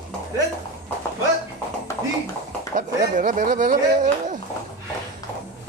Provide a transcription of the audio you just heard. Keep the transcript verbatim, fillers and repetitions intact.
Tres, cuatro, cinco, Rápido, rápido, rápido, rápido, rápido.